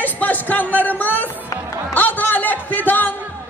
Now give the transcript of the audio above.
Eş başkanlarımız Adalet Fidan,